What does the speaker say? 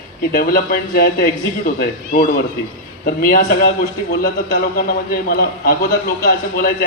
की डेव्हलपमेंट जे आहे ते एक्झिक्यूट होत आहे रोडवरती. तर मी या सगळ्या गोष्टी बोलल्या तर त्या लोकांना, म्हणजे मला अगोदर लोक असे बोलायचे.